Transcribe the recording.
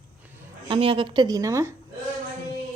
আমি এক একটা দিই না মা।